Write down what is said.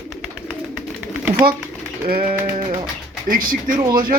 Ufak eksikleri olacak.